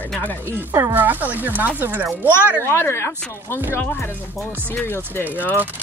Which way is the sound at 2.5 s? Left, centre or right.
Left.